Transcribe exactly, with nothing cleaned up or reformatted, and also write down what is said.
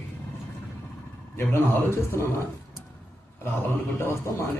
ఎప్పుడైనా ఆలోచిస్తున్నామా? రావాలనుకుంటే వస్తాం, మానే.